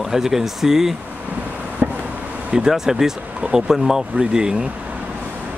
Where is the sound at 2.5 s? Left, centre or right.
Centre.